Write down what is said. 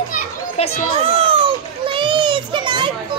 Press 1. No, please, can I?